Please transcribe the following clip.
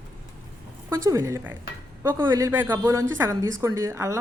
కొంచెం వెల్లుల్లిపాయ, ఒక వెల్లుల్లిపాయ గబ్బులోంచి సగం తీసుకోండి. అల్లం.